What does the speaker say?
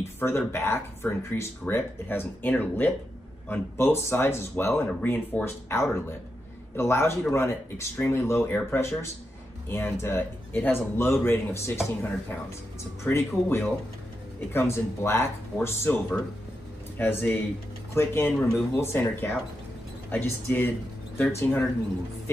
Further back for increased grip. It has an inner lip on both sides as well and a reinforced outer lip. It allows you to run at extremely low air pressures, and it has a load rating of 1,600 pounds. It's a pretty cool wheel. It comes in black or silver, has a click-in removable center cap. I just did 1,350